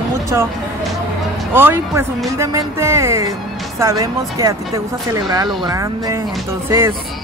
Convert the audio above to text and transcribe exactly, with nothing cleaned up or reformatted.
Mucho. Hoy, pues humildemente sabemos que a ti te gusta celebrar a lo grande, entonces.